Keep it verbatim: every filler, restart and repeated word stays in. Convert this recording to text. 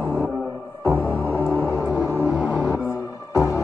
(no speech)